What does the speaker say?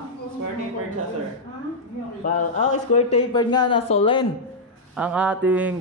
Square tapered siya, sir. Square tapered nga na Solen ang ating.